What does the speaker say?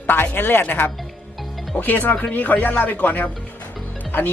ตายแอดแลดนะครับ โอเคสำหรับคลิปนี้ขออนุญาตลาไปก่อนครับ อันนี้